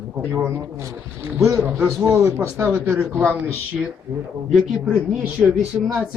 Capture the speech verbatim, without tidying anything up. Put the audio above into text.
Району. Ви дозволили поставити рекламний щит, який пригнічує вісімнадцять.